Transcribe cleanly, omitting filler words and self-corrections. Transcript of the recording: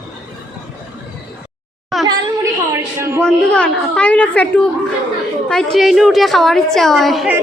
বন্ধুগণ, তাই হলো পেটু, তাই ট্রেনে উঠে খাওয়ার ইচ্ছা হয়।